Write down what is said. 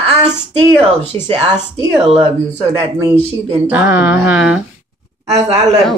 She said, I still love you. So that means she's been talking about me. I said, I love